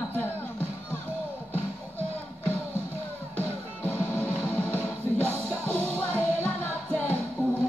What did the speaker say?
Natten. För jag ska oa hela natten.